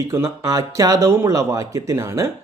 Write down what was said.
ആഖ്യാതവുമുള്ള വാക്യത്തിനാണ്.